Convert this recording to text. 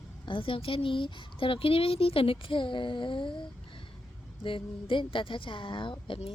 เอาเพียงแค่นี้สำหรับคลิปนี้ไว้แค่นี้ก่อนนะคะ เดินเล่นตอนเช้าๆแบบนี้